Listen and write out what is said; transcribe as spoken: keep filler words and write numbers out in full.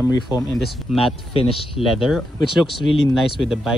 Memory foam in this matte finished leather, which looks really nice with the bike.